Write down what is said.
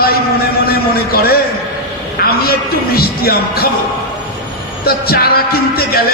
মনে মনে মনে করেন আমি একটু মিষ্টি আম খাবো, তা চারা কিনতে গেলেন।